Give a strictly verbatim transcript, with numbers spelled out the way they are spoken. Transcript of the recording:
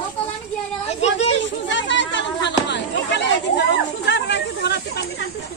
সোজা যায় তাহলে ভালো হয়। ওখানে সোজা রাখি ধরাতে পারলে কিন্তু।